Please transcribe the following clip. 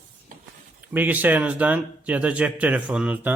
Bilgisayarınızdan ya da cep telefonunuzdan.